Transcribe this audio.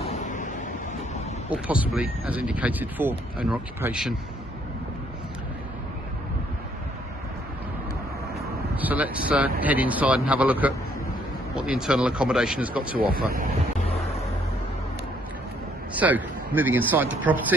Or possibly, as indicated, for owner occupation. So let's head inside and have a look at what the internal accommodation has got to offer. So, moving inside the property.